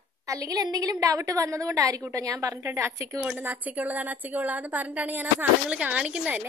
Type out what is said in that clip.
അല്ലെങ്കിൽ എന്തെങ്കിലും ഡൗട്ട് വന്നതുകൊണ്ടായിരിക്കും കേട്ടോ. ഞാൻ പറഞ്ഞിട്ടുണ്ട് അച്ചയ്ക്ക് കൊണ്ടുവന്ന് അച്ചയ്ക്കുള്ളതാണ് അച്ചയ്ക്കുള്ളതാന്ന് പറഞ്ഞിട്ടാണ് ഞാൻ ആ സാധനങ്ങൾ കാണിക്കുന്നത് തന്നെ.